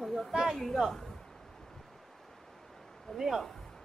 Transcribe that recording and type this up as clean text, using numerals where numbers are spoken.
有大鱼了，有没有？